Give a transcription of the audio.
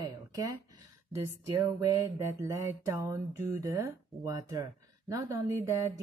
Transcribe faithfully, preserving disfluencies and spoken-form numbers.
Okay, the stairway that led down to the water. Not only that.